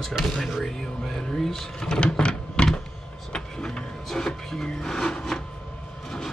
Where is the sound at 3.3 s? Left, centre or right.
Centre.